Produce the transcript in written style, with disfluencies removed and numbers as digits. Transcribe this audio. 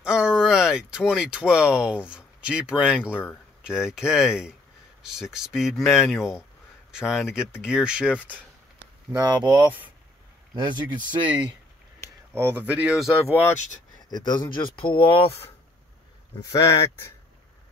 All right, 2012 Jeep Wrangler JK, 6-speed manual. Trying to get the gear shift knob off. And as you can see, all the videos I've watched, it doesn't just pull off. In fact,